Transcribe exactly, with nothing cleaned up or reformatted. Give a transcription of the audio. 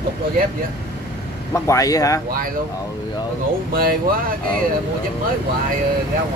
Thúc đôi dép vậy. Mất hoài vậy hả? Hoài luôn. Ừ, ừ. Ngủ mê quá cái ừ, mua dép mới hoài ra.